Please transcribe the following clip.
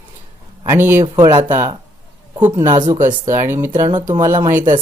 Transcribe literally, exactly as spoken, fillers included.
आणि हे फळ आता खूप नाजूक असतं. आणि मित्रांनो, तुम्हाला माहीत असेल.